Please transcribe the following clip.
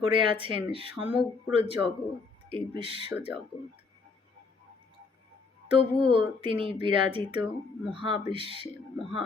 করে আছেন সমগ্র জগৎ, এই বিশ্বজগৎ। তবুও তিনি বিরাজিত মহাবিশ্বে।